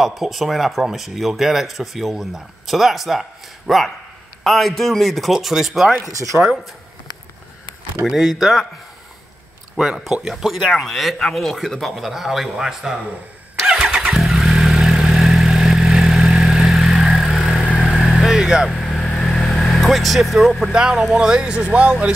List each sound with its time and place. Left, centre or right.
0.0 s speech: centre
6.1 s speech: right
8.0 s speech: centre
10.2 s speech: centre
13.7 s vehicle: centre
18.4 s speech: centre
18.8 s vehicle: centre
20.7 s speech: centre